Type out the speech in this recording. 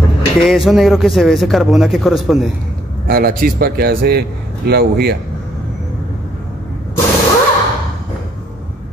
Que eso negro que se ve, ese carbón, ¿a qué corresponde? A la chispa que hace la bujía.